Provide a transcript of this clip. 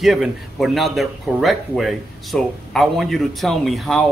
Given, but not the correct way. So I want you to tell me how.